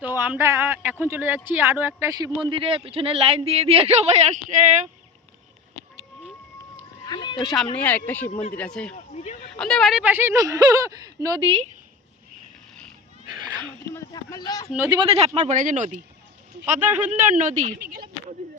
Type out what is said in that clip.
তো আমরা এখন চলে যাচ্ছি আরও একটা শিব মন্দিরে, পিছনে লাইন দিয়ে দিয়ে সবাই আসছে। তো সামনেই আরেকটা শিব মন্দির আছে, আমাদের বাড়ির পাশেই নদী। নদীর মধ্যে ঝাঁপ মারবো না, এই যে নদী, কত সুন্দর নদী।